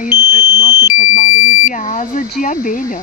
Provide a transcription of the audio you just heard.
Nossa, ele faz barulho de asa de abelha.